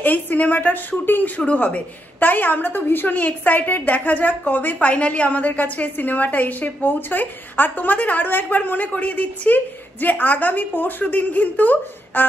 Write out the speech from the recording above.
এই সিনেমাটার শুটিং শুরু হবে। তাই আমরা তো ভীষণই এক্সাইটেড, দেখা যাক কবে ফাইনালি আমাদের কাছে সিনেমাটা এসে পৌঁছয়। আর তোমাদের আরো একবার মনে করিয়ে দিচ্ছি যে আগামী পরশুদিন কিন্তু